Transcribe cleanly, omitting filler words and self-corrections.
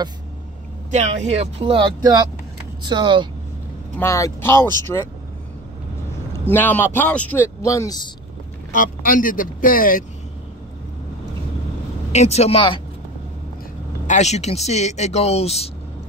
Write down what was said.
Down here plugged up to my power strip. Now my power strip runs up under the bed into my, as you can see, it goes.